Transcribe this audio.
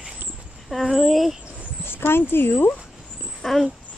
Mommy. She's kind to you?